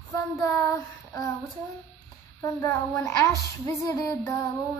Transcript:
From the what's it? From the when Ash visited the Alolan.